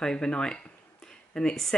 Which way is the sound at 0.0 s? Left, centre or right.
Centre.